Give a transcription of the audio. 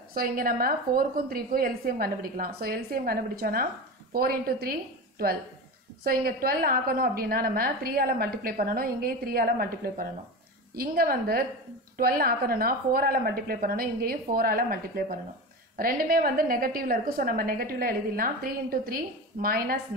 So இங்கே நம்ம 4க்கும் 3க்கும் LCM கண்டுபிடிக்கலாம். So LCM கண்டுபிடிச்சோன்னா 4 into 3 12. So இங்கே 12 ஆக்கணும் அப்படின்னா நம்ம 3ஆல் மல்டிப்ளை பண்ணணும், இங்கேயும் 3ஆல் மல்டிப்ளை பண்ணணும். இங்கே வந்து 12 ஆக்கணும்னா 4ஆல் மல்டிப்ளை பண்ணணும், இங்கேயும் 4ஆல் மல்டிப்ளை பண்ணணும். ரெண்டுமே வந்து நெகட்டிவ்ல இருக்குது. ஸோ நம்ம நெகட்டிவ்ல எழுதிடலாம். 3 into 3 minus.